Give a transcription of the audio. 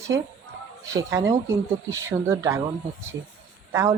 সেখানেও কিন্তু কি সুন্দর ড্রাগন হচ্ছে। তাহলে।